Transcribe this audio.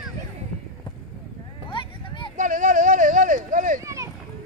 Dale, dale, dale, dale, dale.